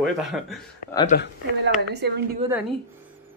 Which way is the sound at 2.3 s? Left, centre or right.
Centre.